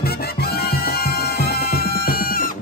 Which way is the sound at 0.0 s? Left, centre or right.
Left.